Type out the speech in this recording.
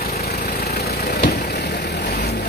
(no speech)